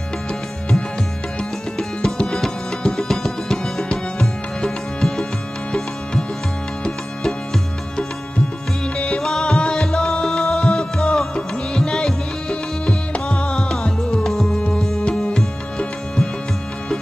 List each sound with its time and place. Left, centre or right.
2.0 s music: centre
8.9 s music: left
11.0 s music: centre
14.2 s music: centre
15.0 s music: centre